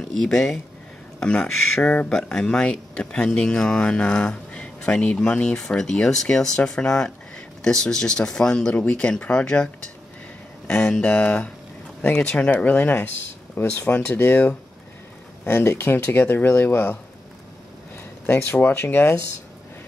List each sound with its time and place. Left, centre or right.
0.1 s speech: centre
1.9 s speech: left
2.1 s speech: centre
10.7 s speech: centre
12.5 s speech: left
18.2 s speech: left